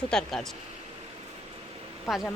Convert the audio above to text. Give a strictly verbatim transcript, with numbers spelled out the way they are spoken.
সুতার কাজ, পাজামা।